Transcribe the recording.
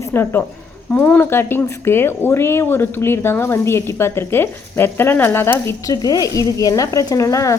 நட்டோம். 3 கட்டிங்ஸ்க்கு ஒரே ஒரு துளிர் தாங்க வந்து எட்டி பார்த்துருக்கு. வெத்தலை நல்லா தான் விட்டுருக்கு. இதுக்கு என்ன பிரச்சனைனா,